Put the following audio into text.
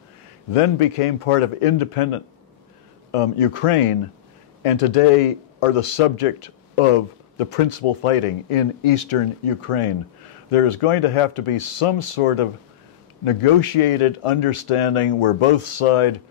then became part of independent Ukraine, and today are the subject of the principal fighting in eastern Ukraine. There is going to have to be some sort of negotiated understanding where both sides